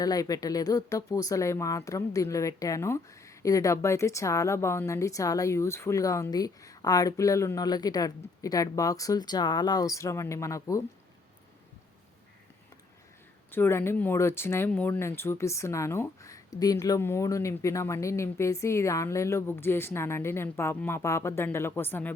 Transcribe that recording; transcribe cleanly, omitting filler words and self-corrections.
అవి పెట్టలేదు, ఉత్త పూసలు అవి మాత్రం దీనిలో పెట్టాను. ఇది డబ్బా అయితే చాలా బాగుందండి, చాలా యూస్ఫుల్గా ఉంది. ఆడపిల్లలు ఉన్న వాళ్ళకి ఇటాటి బాక్సులు చాలా అవసరం అండి మనకు. చూడండి, 3 వచ్చినాయి, 3 నేను చూపిస్తున్నాను. దీంట్లో 3 నింపినామండి. నింపేసి ఇది ఆన్లైన్లో బుక్ చేసినానండి నేను మా పాప దండల కోసమే.